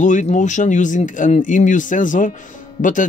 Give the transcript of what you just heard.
Fluid motion using an IMU sensor, but at